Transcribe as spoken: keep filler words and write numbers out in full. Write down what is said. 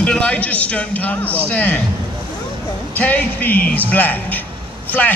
That I just don't understand. Take these black, flash.